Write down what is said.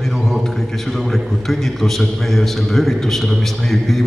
Minu poolt kõige südamlikud õnnitlused meie selle üritusele, mis meie.